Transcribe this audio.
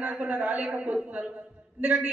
రాలేకపోతున్నారు. ఎందుకంటే.